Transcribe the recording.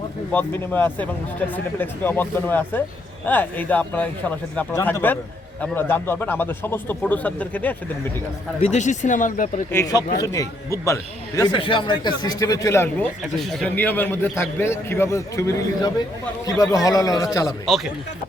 মত বিনিময় আছে এবং স্টার সিনেপ্লেক্স নিয়েও মত বিনিময় আছে। হ্যাঁ, এইটা আপনারা ইনশাআল্লাহ সেদিন আপনারা থাকবেন, আপনারা জানতে পারবেন। আমাদের সমস্ত প্রডিউসারদেরকে নিয়ে সেদিন মিটিং আছে। বিদেশি সিনেমার ব্যাপারে এই সব কিছু নিয়েই বুধবারে, ঠিক আছে? এই বিষয়ে আমরা একটা সিস্টেমে চলে আসবো, একটা নিয়মের মধ্যে থাকবে কিভাবে ছবি রিলিজ হবে, কিভাবে হলওয়ালারা চালাবে। ওকে।